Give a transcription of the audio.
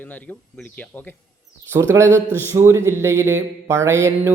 ചെയ്യുന്നതായിരിക്കും, വിളിക്കുക. ഓക്കെ സുഹൃത്തുക്കളെ, ഇത് തൃശ്ശൂർ ജില്ലയിൽ പഴയന്നൂർ.